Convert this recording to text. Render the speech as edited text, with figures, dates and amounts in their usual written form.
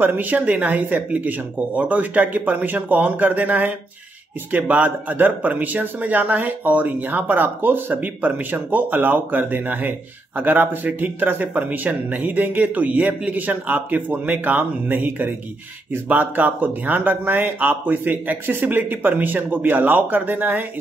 Permission देना है इस एप्लीकेशन को। ऑटो स्टार्ट की परमिशन को ऑन कर देना है। इसके बाद अदर परमिशंस में जाना है और यहाँ पर आपको सभी परमिशन को अलाउ कर देना है। अगर आप इसे ठीक तरह से परमिशन नहीं देंगे तो ये एप्लीकेशन आपके फोन में काम नहीं करेगी। इस बात का आपको ध्यान रखना है। आपको इसे एक्सेसिबिलिटी परमिशन को भी अलाउ कर देना है।